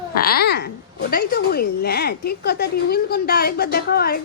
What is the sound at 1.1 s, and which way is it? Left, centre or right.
A woman's voice, left.